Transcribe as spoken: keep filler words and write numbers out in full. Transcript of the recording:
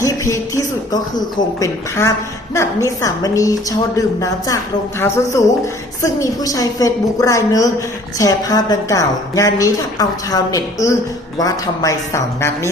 ที่พีคที่สุดก็คือคงเป็นภาพนัทนิสามณีโชว์ดื่มน้ำจากรองเท้าส้นสูง ซึ่งมีผู้ใช้ เฟซบุ๊กรายหนึ่งแชร์ภาพดังกล่าว งานนี้ทำเอาชาวเน็ตอึ้งว่าทำไมสาวนัทนิ